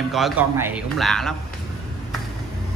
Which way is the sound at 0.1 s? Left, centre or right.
Centre.